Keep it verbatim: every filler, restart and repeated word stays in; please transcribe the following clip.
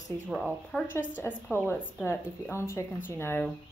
These were all purchased as pullets, but if you own chickens, you know.